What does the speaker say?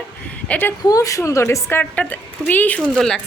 এটা খুব সুন্দর, স্কার্টটা খুবই সুন্দর লাগছে।